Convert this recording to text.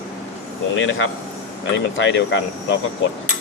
ตรงนี้นะครับ อันนี้มันไซส์เดียวกัน เราก็กด